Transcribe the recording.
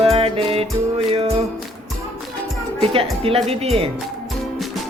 Birthday to you. तिला दीदी.